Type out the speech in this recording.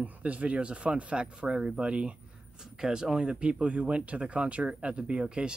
This video is a fun fact for everybody, because only the people who went to the concert at the BOK.